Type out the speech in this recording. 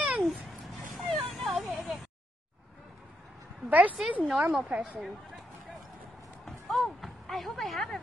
I don't know. Okay. Versus normal person. Oh, I hope I have everything.